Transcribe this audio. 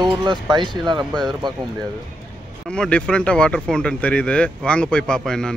ஊரில் ஸ்பைசிலாம் ரொம்ப எதிர்பார்க்க முடியாது. ரொம்ப டிஃப்ரெண்ட்டாக வாட்டர் ஃபவுண்டன் தெரியுது. வாங்க போய் பார்ப்போம் என்னன்னு.